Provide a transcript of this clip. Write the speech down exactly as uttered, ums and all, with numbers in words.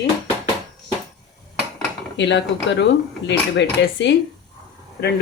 ఇలా cooker lid పెట్టేసి రెండు.